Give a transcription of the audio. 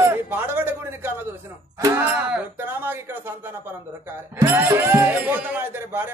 ఈ పాడబడ్డ గుడిని కన్నా చూసినాం. దొరుకుతున్నా మాకు ఇక్కడ సంతాన ఫలం దొరకాలి. పోతామా ఇద్దరి భార్య.